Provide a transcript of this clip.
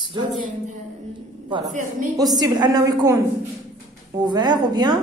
Voilà. Fermé. Possible انه يكون ouvert ou bien.